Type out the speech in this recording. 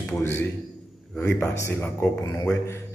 Sipoze repase l ankò pou nou wè.